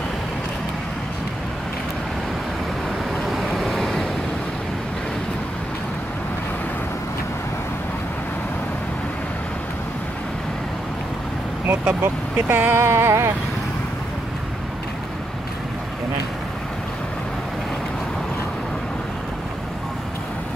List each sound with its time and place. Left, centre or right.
3.5 s waves: centre
12.0 s speech: right
12.7 s a sound: right